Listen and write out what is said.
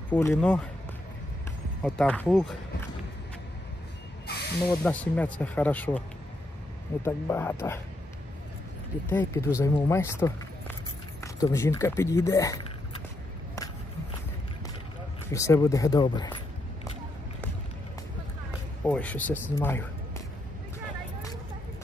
Пуліно. Отам пул. Ну, одна сім'я — це хорошо. Не так багато дітей, піду займу место. Потім жінка підійде. І все буде добре. Ой, щось я знімаю.